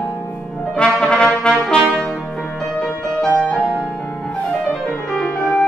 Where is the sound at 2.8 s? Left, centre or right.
Centre.